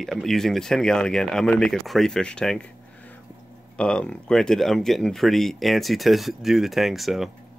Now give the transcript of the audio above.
I'm using the 10 gallon again. I'm going to make a crayfish tank. Granted, I'm getting pretty antsy to do the tank, so.